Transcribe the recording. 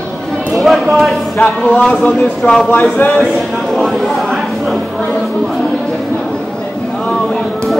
Good work, guys. Capitalise on this, Trailblazers.